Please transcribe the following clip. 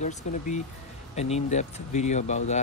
There's gonna be an in-depth video about that.